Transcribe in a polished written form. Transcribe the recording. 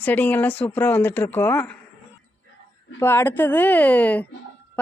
செடிங்கள்லாம் சூப்பராக வந்துட்டுருக்கோம். இப்போ அடுத்தது.